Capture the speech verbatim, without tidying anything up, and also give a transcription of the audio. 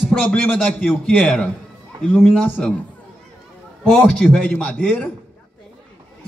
Problema daqui, o que era? Iluminação. Poste velho de madeira.